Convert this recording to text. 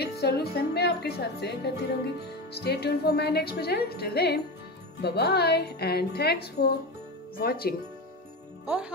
Solution मैं आपके साथ share करती रहूँगी। Stay tuned for my next project. Till then, bye bye and thanks for watching. और।